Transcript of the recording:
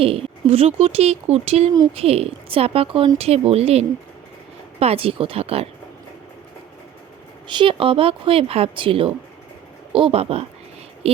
ভ্রুকুটি কুটিল মুখে চাপা কণ্ঠে বললেন, পাজি কোথাকার। সে অবাক হয়ে ভাবছিল, ও বাবা,